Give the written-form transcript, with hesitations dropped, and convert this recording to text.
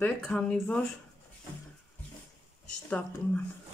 Քանի որ շտապում եմ։